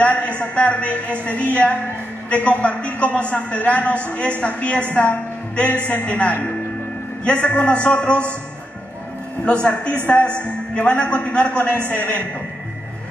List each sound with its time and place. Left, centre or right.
0.0 s a woman's voice: left
9.4 s a woman's voice: centre